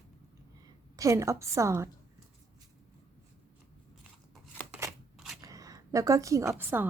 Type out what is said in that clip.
Ten of Swords แล้วก็ King of Swords.